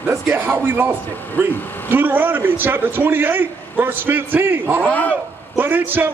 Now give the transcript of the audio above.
Let's get how we lost it. Read. Deuteronomy chapter 28, verse 15. But it shall